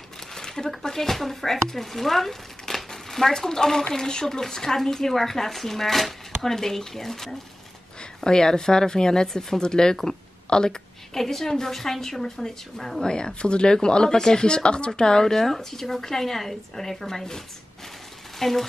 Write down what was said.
Heb ik een pakketje van de Forever 21. Maar het komt allemaal nog in de shoplog, dus ik ga het niet heel erg laten zien, maar gewoon een beetje. Oh ja, de vader van Janette vond het leuk om alle... Kijk, dit is een doorschijnend shirt met van dit soort mouwen. Oh ja, vond het leuk om alle pakketjes achter te houden. Het ziet er wel klein uit. Oh nee, voor mij niet. En nog